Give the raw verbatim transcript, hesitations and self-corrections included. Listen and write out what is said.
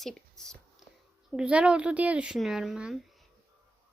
Güzel oldu diye düşünüyorum ben.